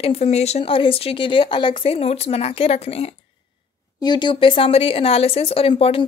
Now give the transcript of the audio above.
Information और history के लिए अलग से नोट्स बना के रखने हैं। यूट्यूब पे समरी, एनालिसिस और इम्पोर्टेंट।